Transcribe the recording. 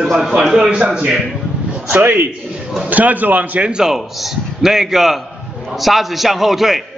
反作用力向前，所以车子往前走，那个沙子向后退。